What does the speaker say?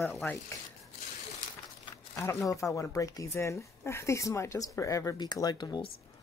But like, I don't know if I want to break these in. These might just forever be collectibles.